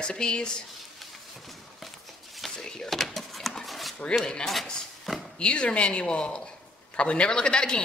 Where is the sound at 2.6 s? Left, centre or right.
Centre.